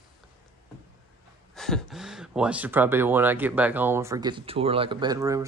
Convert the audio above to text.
Watch it probably when I get back home and forget to tour like a bedroom or